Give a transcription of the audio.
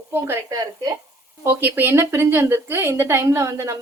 உப்பும் கரெக்டாக இருக்குது. ஓகே, இப்போ எண்ணெய் பிரிஞ்சு வந்திருக்கு. இந்த டைமில் வந்து நம்ம